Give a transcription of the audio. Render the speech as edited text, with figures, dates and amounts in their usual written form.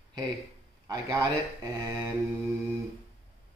Hey, I got it, and.